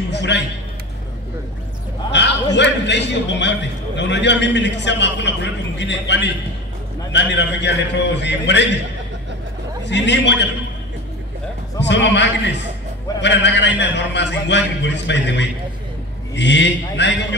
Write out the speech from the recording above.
Ufurahi. Ah, wewe utaishi hiyo boma yote. Na unajua mimi nikisema hakuna kuleta mwingine, kwani nani rafiki aletoa si Mredi? Si ni moja tu. Soma Agnes. Bwana nakara ina normal singwa Kilgoris by the way. Eh, na.